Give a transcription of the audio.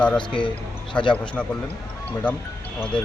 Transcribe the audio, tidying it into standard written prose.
তার আজকে সাজা ঘোষণা করলেন ম্যাডাম আমাদের।